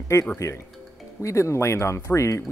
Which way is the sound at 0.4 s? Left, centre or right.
Left.